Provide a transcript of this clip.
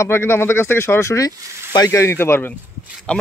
আপনারা কিন্তু আমাদের কাছ থেকে সরাসরি পাইকারি নিতে পারবেন। আমরা।